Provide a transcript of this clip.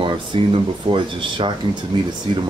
I've seen them before. It's just shocking to me to see them.